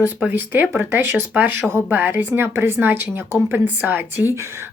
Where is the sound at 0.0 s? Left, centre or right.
Right.